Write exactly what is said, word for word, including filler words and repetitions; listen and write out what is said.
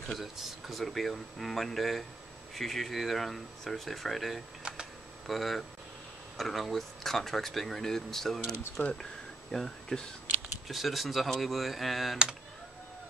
Because it's because it'll be on Monday. She's usually there on Thursday, Friday, but I don't know with contracts being renewed and still runs. But yeah, just just Citizens of Hollywood and.